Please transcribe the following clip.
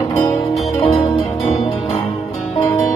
(no speech)